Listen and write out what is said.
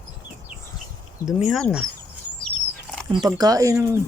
Dumihan na. Ang pagkain ng